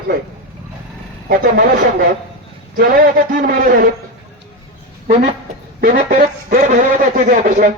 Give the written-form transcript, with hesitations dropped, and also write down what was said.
नाही. आता मला सांगा, त्याला आता 3 महिने झाले, त्यांनी परत दर महिन्याला जाते त्या ऑफिसला.